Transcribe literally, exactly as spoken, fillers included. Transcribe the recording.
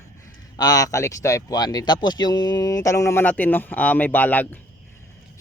Ah, Calixto F one din. Tapos yung talong naman natin, no, ah, may balag.